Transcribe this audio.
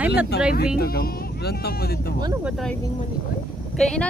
I'm not driving. Lantaw po dito ba? Ano ba driving mo ni Oy? Kaya ina.